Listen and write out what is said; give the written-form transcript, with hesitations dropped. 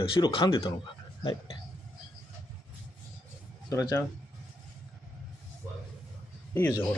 白噛んでたのか。はい。そらちゃん。いいよ、じゃあほら。